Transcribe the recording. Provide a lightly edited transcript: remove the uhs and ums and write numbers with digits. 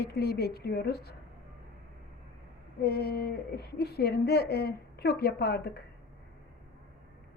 Emekliyi bekliyoruz. İş yerinde çok yapardık.